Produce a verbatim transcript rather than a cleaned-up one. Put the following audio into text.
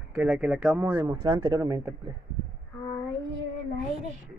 que la que le acabamos de mostrar anteriormente, plebe. Ay, el aire.